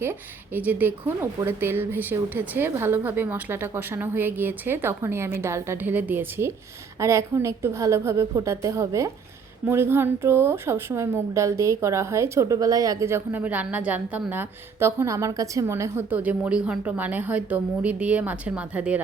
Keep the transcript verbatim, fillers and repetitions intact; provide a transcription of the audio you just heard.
এই যে দেখুন, উপরে তেল ভেসে উঠেছে, ভালোভাবে মশলাটা কষানো হয়ে গিয়েছে, তখনই আমি ডালটা ঢেলে দিয়েছি। আর এখন একটু ভালোভাবে ফোটাতে হবে। মুড়িঘণ্ট সবসময় মুগ ডাল দিয়েই করা হয়। ছোটোবেলায় আগে যখন আমি রান্না জানতাম না, তখন আমার কাছে মনে হতো যে মুড়িঘণ্ট মানে হয়তো মুড়ি দিয়ে মাছের মাথা দিয়ে।